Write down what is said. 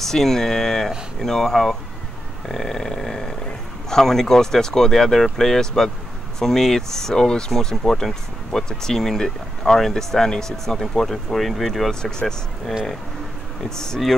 Seen, you know, how many goals they have scored the other players, but for me it's always most important what the team are in the standings. It's not important for individual success. It's you.